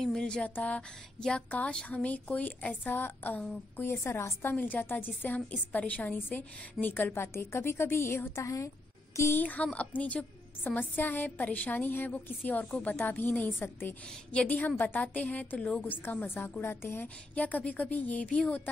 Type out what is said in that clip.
मिल जाता, या काश हमें कोई ऐसा रास्ता मिल जाता जिससे हम इस परेशानी से निकल पाते। कभी कभी ये होता है कि हम अपनी जो समस्या है, परेशानी है, वो किसी और को बता भी नहीं सकते। यदि हम बताते हैं तो लोग उसका मजाक उड़ाते हैं, या कभी कभी ये भी होता।